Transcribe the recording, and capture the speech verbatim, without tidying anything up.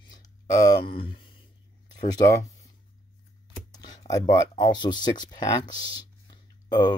Um, first off, I bought also six packs of